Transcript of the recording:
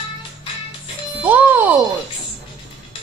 4.